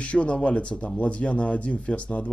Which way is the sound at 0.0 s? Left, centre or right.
Left.